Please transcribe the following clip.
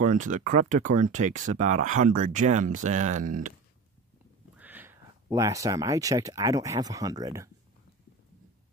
According to the Corrupticorn, takes about 100 gems, and last time I checked, I don't have 100.